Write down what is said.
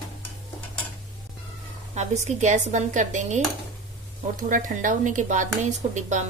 अब इसकी गैस बंद कर देंगे और थोड़ा ठंडा होने के बाद में इसको डिब्बा।